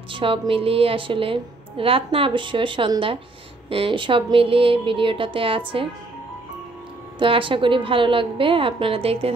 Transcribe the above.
সব মিলিয়ে, আসলে রাত না অবশ্য সন্ধ্যা, সব মিলিয়ে ভিডিওটাতে আছে। তো আশা করি ভালো লাগবে, আপনারা দেখতে।